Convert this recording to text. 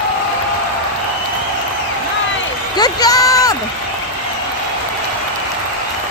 Nice. Good job!